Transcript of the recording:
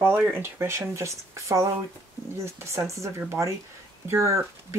Follow your intuition, just follow the senses of your body. You're